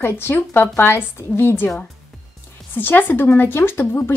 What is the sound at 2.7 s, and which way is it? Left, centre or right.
Speech, left.